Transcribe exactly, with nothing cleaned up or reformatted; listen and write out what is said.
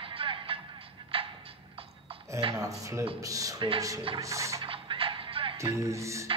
And I flip switches. These.